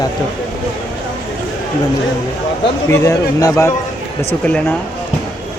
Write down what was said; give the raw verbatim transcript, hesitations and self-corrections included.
ಲಾತೂರ್ ಬಂದಿದೆ. ಬೀದರ್, ಹುಮ್ನಾಬಾದ್, ಬಸವ ಕಲ್ಯಾಣ.